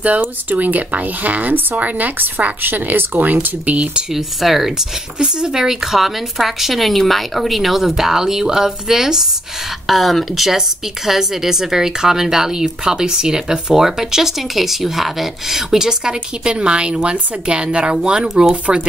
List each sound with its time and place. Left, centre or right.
0.2 s speech: right
1.8 s speech: right
3.4 s speech: right
4.1 s speech: centre
5.2 s speech: right
9.8 s speech: centre; by 18.8 s right